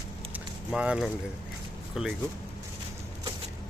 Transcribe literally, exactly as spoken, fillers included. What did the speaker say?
మా దాంట్లో ఉండేది కొలీగు.